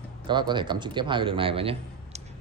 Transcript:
Các bác có thể cắm trực tiếp hai cái đường này vào nhé.